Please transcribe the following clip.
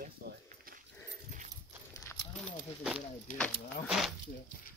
I don't know if it's a good idea, but I want to.